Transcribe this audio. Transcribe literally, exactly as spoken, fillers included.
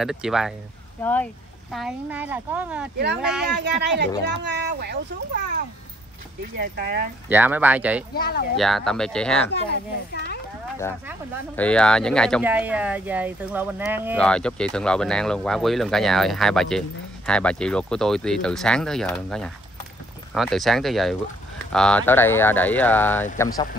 Đích chị bay. Rồi, Tài hiện nay là có chị Loan đi ra đây là chị Loan quẹo xuống phải không? Chị về Tài ơi. Dạ máy bay chị. Dạ tạm biệt chị ha. Dạ. Thì à, những ngày trong về thượng lộ bình an nghe. Rồi chúc chị thượng lộ bình an luôn, quá quý luôn cả nhà ơi. Hai bà chị, hai bà chị ruột của tôi đi từ sáng tới giờ luôn cả nhà. Đó, từ sáng tới giờ à, tới đây để à, chăm sóc.